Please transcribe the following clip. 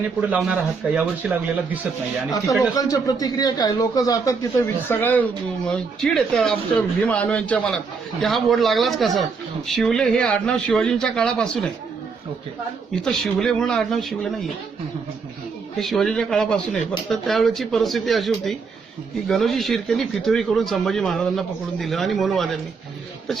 पुढे लावणार आहात का? यावर्षी लागलेला दिसत नाही आणि तिकडल्या आता लोकांच्या प्रतिक्रिया काय, लोक जातात तिथं सगळ्या चीड येते आमच्या भीम अनुयांच्या मनात की हा बोर्ड लागलाच कसा. शिवले हे आडनाव शिवाजींच्या काळापासून आहे. इथं शिवले म्हणून आडनाव शिवले नाहीये, हे शिवाजीच्या काळापासून आहे. फक्त त्यावेळची परिस्थिती अशी होती की गणोजी शिर्केंनी फितुरी करून संभाजी महाराजांना पकडून दिलं आणि मनुवाद्यांनी. तर.